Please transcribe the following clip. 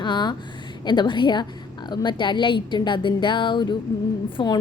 എന്താ പറയുക, മറ്റേ ലൈറ്റ് ഉണ്ട്, അതിന്റെ ആ ഒരു ഫോൺ.